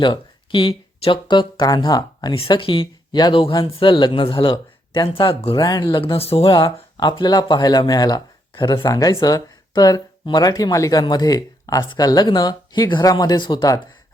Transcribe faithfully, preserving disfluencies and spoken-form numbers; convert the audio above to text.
की चक्क कान्हा आणि सखी या दोघांचं लग्न झालं. त्यांचा ग्रँड लग्न सोहळा आपल्याला पाहायला मिळाला. खरं सांगायचं तर मराठी मालिकांमध्ये आजकाल लग्न ही घरामध्येच होतात.